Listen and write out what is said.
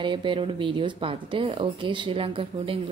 நிறைய பேரோட வீடியோஸ் பார்த்துட்டு ஓகே ஸ்ரீலங்கா ஃபுட் எங்களுக்கு.